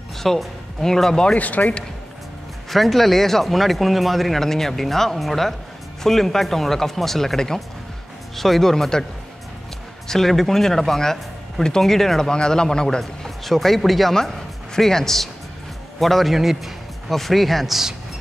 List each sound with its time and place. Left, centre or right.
0.2 s speech: centre
1.2 s speech: left
2.7 s speech: centre
10.0 s speech: centre